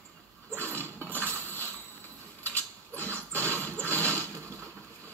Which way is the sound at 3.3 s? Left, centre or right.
Left.